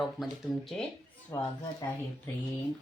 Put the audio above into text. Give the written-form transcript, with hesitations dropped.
मध्ये तुमचे स्वागत आहे फ्रेंड.